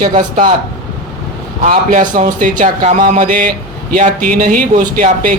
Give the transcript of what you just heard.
असतात. आपल्या संस्थेच्या कामामध्ये या तीनही गोष्टी अपेक्षित.